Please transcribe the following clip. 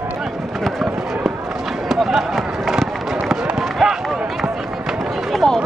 Come on.